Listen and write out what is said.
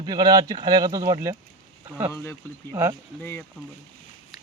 कुल्फीकडे आजची खाल्यागतच वाटल्या. लय कुल्फी. हा? लय एक नंबर.